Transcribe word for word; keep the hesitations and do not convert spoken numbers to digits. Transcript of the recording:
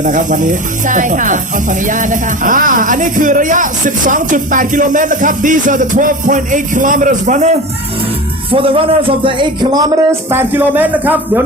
นะครับวันนี้ ใช่ค่ะขออนุญาตนะคะ อ่า อันนี้คือระยะ สิบสองจุดแปด กิโลเมตรนะครับ These are the twelve point eight kilometers runner. For the runners of the eight kilometers แปด กิโลเมตรนะครับ เดี๋ยว